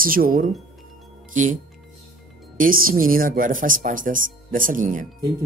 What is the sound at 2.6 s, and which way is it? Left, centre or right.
Speech, right.